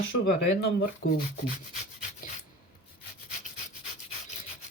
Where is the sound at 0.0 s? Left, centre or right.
Left.